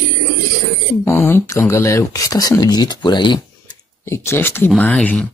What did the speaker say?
Bom, então galera, o que está sendo dito por aí é que esta imagem.